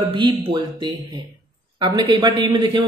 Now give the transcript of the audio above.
भी बोलते हैं। आपने कई बार टीवी में देखे।